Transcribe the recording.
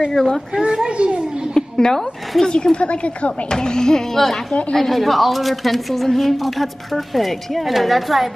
Your locker? No? Please, you can put like a coat right here. Look, I just put all of her pencils in here. Oh, that's perfect. Yeah. I know, that's why I